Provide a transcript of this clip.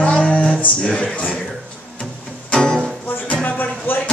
That's your Pleasure to meet my buddy Blake.